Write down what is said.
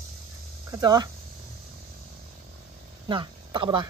快走！那大不大？